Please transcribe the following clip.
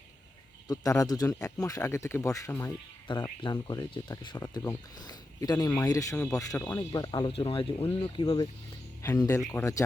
তো তারা দুজন এক মাস আগে থেকে বর্ষা মাহির তারা প্ল্যান করে যে তাকে সরাতে, এবং এটা নিয়ে মাহিরের সঙ্গে বর্ষার অনেকবার আলোচনা হয় যে অন্য কীভাবে হ্যান্ডেল করা যায়।